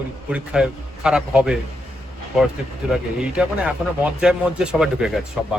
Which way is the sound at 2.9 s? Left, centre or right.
Centre.